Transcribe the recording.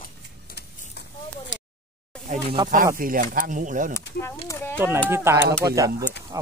ไอ้นี่มันข้างสี่เหลี่ยมข้างมุแล้วเนี่ย ต้นไหนที่ตายเราก็จะเอา